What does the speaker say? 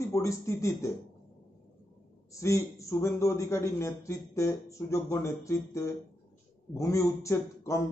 পরিস্থিতিতে শ্রী শুভেন্দু অধিকারীর নেতৃত্বে, সুযোগ্য নেতৃত্বে ভূমি উচ্ছেদ।